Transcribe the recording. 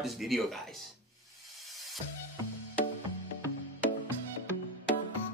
This video, guys.